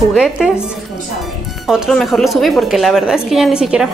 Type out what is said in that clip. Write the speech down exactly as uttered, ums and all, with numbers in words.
Juguetes. Otros mejor los subí porque la verdad es que ya ni siquiera